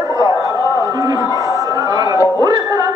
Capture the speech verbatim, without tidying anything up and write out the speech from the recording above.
কবরের।